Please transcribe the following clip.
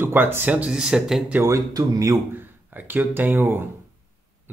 478 mil. Aqui eu tenho.